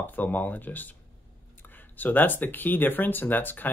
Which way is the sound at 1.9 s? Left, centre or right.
Left.